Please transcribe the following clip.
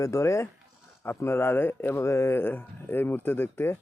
ধরে আপনারা এভাবে এই মুহূর্তে দেখতে।